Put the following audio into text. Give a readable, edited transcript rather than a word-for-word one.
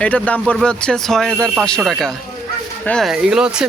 এটার দাম পড়বে হচ্ছে 6500 টাকা। হ্যাঁ, এগুলো হচ্ছে।